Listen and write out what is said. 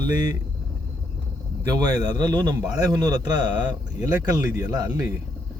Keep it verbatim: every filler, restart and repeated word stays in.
ಅಲ್ಲಿ ದೆವ್ವ ಇದೆ. ಅದರಲ್ಲೂ ನಮ್ಮ ಬಾಳೆಹೊನ್ನೂರ ಹತ್ರ ಎಲೆಕಲ್ಲು ಇದೆಯಲ್ಲ, ಅಲ್ಲಿ.